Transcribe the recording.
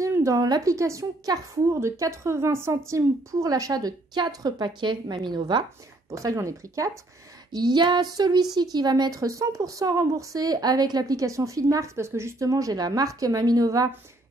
Dans l'application Carrefour de 80 centimes pour l'achat de 4 paquets Maminova. C'est pour ça que j'en ai pris 4. Il y a celui-ci qui va mettre 100% remboursé avec l'application Feedmarks parce que justement j'ai la marque Maminova.